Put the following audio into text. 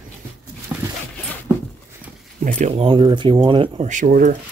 Make it longer if you want it, or shorter.